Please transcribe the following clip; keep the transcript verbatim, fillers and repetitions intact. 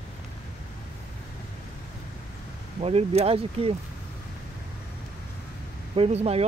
Morir Biagi, que foi um dos maiores.